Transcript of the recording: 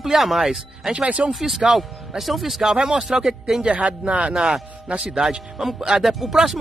Ampliar mais. A gente vai ser um fiscal, vai mostrar o que tem de errado na cidade. O próximo.